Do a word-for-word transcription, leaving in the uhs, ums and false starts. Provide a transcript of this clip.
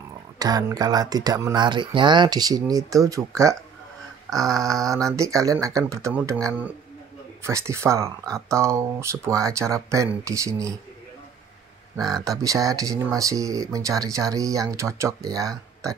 Dan kalau tidak menariknya di sini tuh juga uh, nanti kalian akan bertemu dengan festival atau sebuah acara band di sini. Nah, tapi saya di sini masih mencari-cari yang cocok ya.